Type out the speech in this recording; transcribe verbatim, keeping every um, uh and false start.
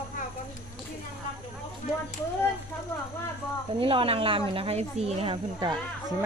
บวชฟื้นเขาบอกว่าบอก ตอนนี้รอนางรำอยู่นะคะ FC นะคะเพิ่นกะสิ